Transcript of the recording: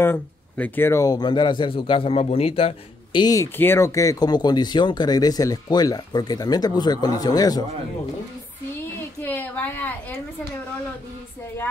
Le quiero mandar a hacer su casa más bonita y quiero que como condición que regrese a la escuela, porque también te puso de condición eso. Sí, que vaya, él me celebró los 16.